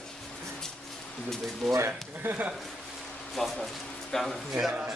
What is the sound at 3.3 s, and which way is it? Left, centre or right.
Speech, centre.